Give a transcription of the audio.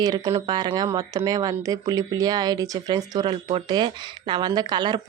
இருக்குன்னு பாருங்கள். மொத்தமே வந்து புள்ளி புள்ளியாக ஆகிடுச்சு ஃப்ரெண்ட்ஸ். தூறல் போட்டு நான் வந்து கலர்.